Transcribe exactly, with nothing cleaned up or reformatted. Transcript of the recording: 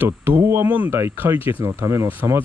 と同和問題解決のための様